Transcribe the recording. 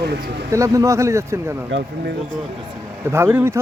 তাহলে আপনি নোয়াখালী যাচ্ছেন কেন? গার্লফ্রেন্ড নিয়ে যাচ্ছি। ভাবির মিথ্যা।